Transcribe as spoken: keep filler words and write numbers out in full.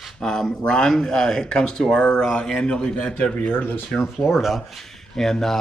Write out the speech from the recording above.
Um, Ron uh, comes to our uh, annual event every year, lives here in Florida, and uh,